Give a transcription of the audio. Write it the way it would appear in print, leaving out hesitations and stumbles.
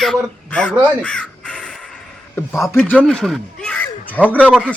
আবার ঝগড়া হয় নাকি? বাপের জন্মে শুনিনি ঝগড়া আবার কেউ।